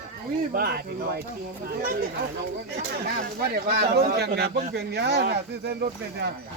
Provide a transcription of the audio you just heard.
บ้าที่น้อย บ่ได้ว่า เบิ่งเพียงเนี่ย เบิ่งเพียงเนี่ยนะ ที่ใส่รถเนี่ย